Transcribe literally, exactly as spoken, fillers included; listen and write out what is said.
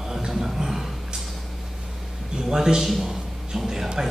我感觉，嗯，因为我咧想哦，上帝啊，拜。